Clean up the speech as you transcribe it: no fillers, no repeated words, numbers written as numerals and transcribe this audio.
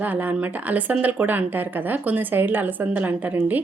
అలా అనమాట. అలసందలు కూడా అంటారు కదా, కొన్ని సైడ్లు అలసందలు అంటారండి.